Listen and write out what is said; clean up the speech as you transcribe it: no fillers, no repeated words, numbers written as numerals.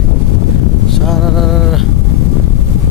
Sara.